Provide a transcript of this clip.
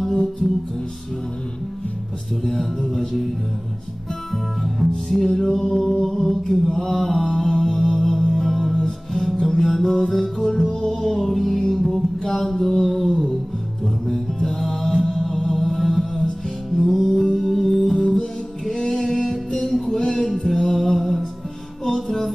Tu canción, pastoreando ballenas, cielo que vas cambiando de color, invocando tormentas, nube que te encuentras otra.